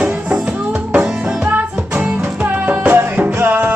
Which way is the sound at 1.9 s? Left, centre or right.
Right.